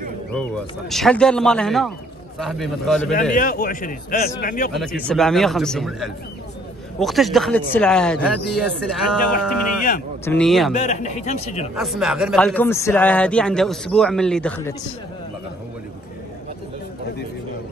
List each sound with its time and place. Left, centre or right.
0.3 s a man's voice: centre
3.3 s a man's voice: left
4.7 s a man's voice: centre
10.7 s a man's voice: left
11.7 s a man's voice: centre